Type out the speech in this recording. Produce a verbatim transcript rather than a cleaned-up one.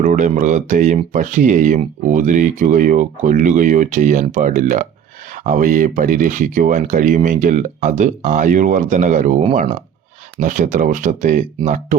മൃഗത്തെയും പക്ഷിയെയും ഉപദ്രവിക്കുകയോ കൊല്ലുകയോ ചെയ്യാൻ പാടില്ല. അവയെ പരിരക്ഷിക്കുവാൻ കഴിയുമെങ്കിൽ അത് ആയുർവർദ്ധനകരവുമാണ്. നക്ഷത്രവൃക്ഷത്തെ നട്ടു.